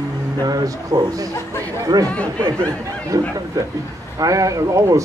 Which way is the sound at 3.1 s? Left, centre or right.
Right.